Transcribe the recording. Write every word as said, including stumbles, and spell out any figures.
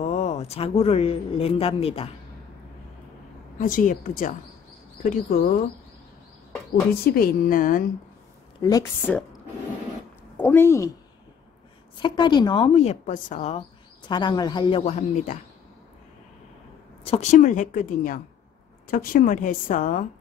자구를 낸답니다. 아주 예쁘죠? 그리고 우리 집에 있는 렉스 꼬맹이 색깔이 너무 예뻐서 자랑을 하려고 합니다. 적심을 했거든요. 적심을 해서.